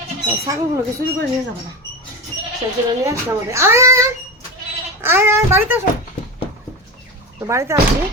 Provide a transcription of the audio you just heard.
ছাগলগুলোকে চুরি করে নিয়ে যাবো না, সেই জন্য নিয়ে আসলাম আমাদের। আয় আয় আয় আয় আয়, বাড়িতে আসো। তো বাড়িতে আসি।